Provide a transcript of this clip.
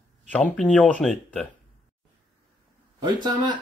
Champignon-Schnitte. Hallo zusammen,